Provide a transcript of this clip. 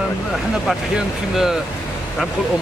احنا بعض الأحيان كي نعمقوا.